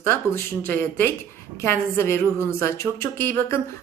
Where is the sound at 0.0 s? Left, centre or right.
Left.